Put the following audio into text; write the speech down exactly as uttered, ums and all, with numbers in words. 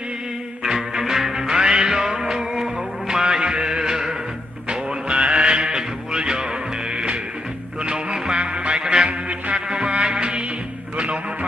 I love oh my girl អូនឯងទទួលយកទៅ នំប៉័ងបាយក្រាំងគឺឆាត់ខ្វាយនំ។